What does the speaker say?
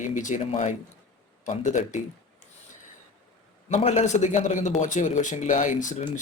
M വിജയനുമായി പന്ത് തട്ടി. നമ്മളെല്ലാവരും ശ്രദ്ധിക്കാൻ തുടങ്ങുന്നത് ബോച്ചെ ഒരുപക്ഷെങ്കിൽ ആ ഇൻസിഡന്റിന്.